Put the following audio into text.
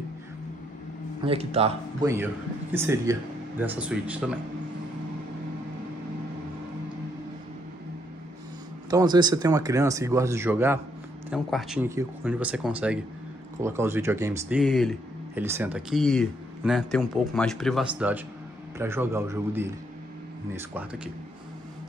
E aqui tá o banheiro, que seria dessa suíte também. Então, às vezes você tem uma criança que gosta de jogar, tem um quartinho aqui onde você consegue colocar os videogames dele, ele senta aqui, né? Tem um pouco mais de privacidade para jogar o jogo dele nesse quarto aqui.